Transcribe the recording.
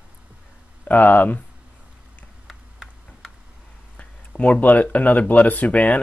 More blood, another Blood of Suban,